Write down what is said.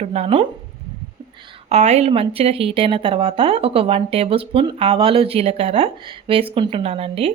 Oil మంచిగా heat అయిన తర్వాత ఒక 1 టేబుల్ స్పూన్ ఆవాలు జీలకర్ర వేసుకుంటున్నానండి.